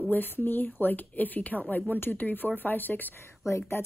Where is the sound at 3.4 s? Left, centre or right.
Left.